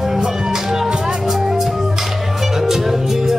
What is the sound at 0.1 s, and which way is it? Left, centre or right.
Music, centre.